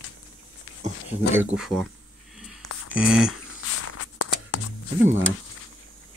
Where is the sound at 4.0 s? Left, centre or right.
Left.